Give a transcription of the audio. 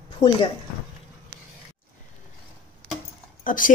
फूल जाए। अब।